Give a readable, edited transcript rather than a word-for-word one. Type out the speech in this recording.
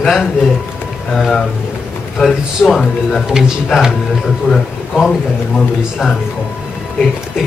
Grande tradizione della comicità, della letteratura comica nel mondo islamico e